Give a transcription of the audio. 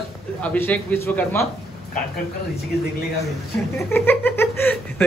अभिषेक Vishwakarma. काट काट कर ऋषिकेश देख लेगा।